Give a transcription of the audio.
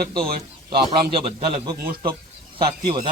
શકતો હોય તો આપણામાં જે બધા લગભગ મોસ્ટ ઓફ 7થી વધારે.